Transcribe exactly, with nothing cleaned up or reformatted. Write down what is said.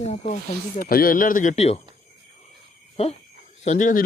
അയ്യോ, എല്ലായിടത്തും കെട്ടിയോ? ആ സഞ്ചിക്കകത്ത്.